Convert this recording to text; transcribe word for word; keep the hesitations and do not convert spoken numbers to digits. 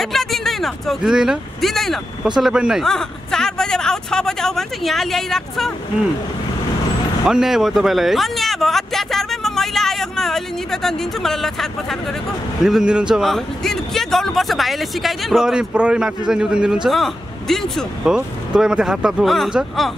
भेट्न दिँदैन, चौकी दिँदैन? दिँदैन। कसैलाई पनि नै? चार बजे आऊ, छ बजे आऊ भन्छ, यहाँ ल्याइराख्छ। अन्याय भयो तपाईँलाई है? अन्याय भयो, अत्याचारमै म महिला आयोगमा अहिले निवेदन दिन्छु, मलाई लछार पछार गरेको। निवेदन दिनुहुन्छ उहाँलाई? दिनु के गर्नुपर्छ भाइले सिकाइदिनु। प्रहरी प्रहरीमाथि चाहिँ निवेदन दिनुहुन्छ? अँ दिन्छु। हो, तपाईँमाथि हात तातो भन्नुहुन्छ? अँ।